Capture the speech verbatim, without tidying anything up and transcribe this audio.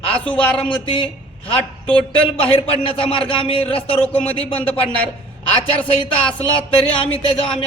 आसू बारामती हा टोटल बाहेर पडण्याचा मार्ग आम्ही रस्ता रोकोमध्ये बंद पडणार. आचारसंहिता असला तरी आम्ही त्याचा आम्ही.